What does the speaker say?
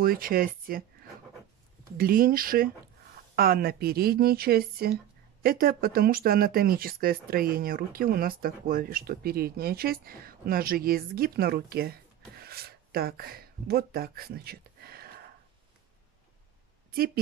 Части длиннее, а на передней части это потому, что анатомическое строение руки у нас такое, что передняя часть, у нас же есть сгиб на руке. Так, вот так, значит. Теперь.